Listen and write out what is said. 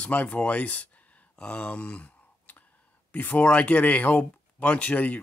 My voice. Before I get a whole bunch of